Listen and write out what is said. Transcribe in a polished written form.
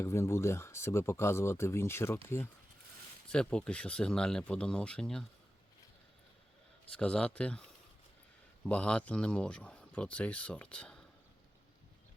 Як він буде себе показувати в інші роки. Це поки що сигнальне плодоношення. Сказати багато не можу про цей сорт.